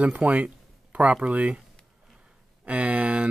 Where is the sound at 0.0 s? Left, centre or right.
Right.